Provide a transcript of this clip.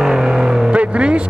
P3's.